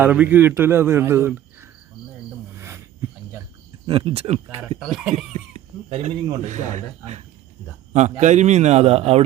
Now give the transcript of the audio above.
അറബിക്ക് കിട്ടൂല, അത് കണ്ടതുകൊണ്ട്. 1 2 3 4 5. കരിമീൻ കൊണ്ട്. ആ കരിമീൻ അതാ അവിടെ.